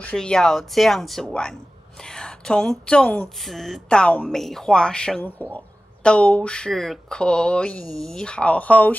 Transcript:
是要这样子玩，从种植到美化生活，都是可以好好。